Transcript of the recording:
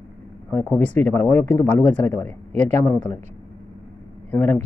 খুব স্পিডে পারে, ও কিন্তু ভালো গাড়ি চালাতে পারে, এর কি আমার মতন আর কি। ম্যাডাম।